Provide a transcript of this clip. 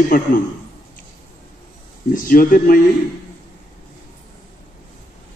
Patnam. Miss Jyotirmayi.